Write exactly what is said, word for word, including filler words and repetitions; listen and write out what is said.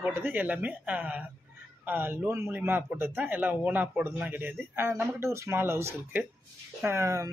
போட்டது எல்லாமே லோன் மூலிமா போட்டது தான், எல்லாம் ஓனாக போட்டதுலாம் கிடையாது. நம்மக்கிட்ட ஒரு ஸ்மால் ஹவுஸ் இருக்குது.